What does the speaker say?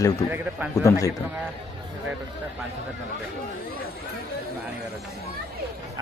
ଉତ୍ତମ ସହିତ। ରେଟ୍ ଅଛି 5000 ଟଙ୍କା ଆଣିବାର ଅଛି।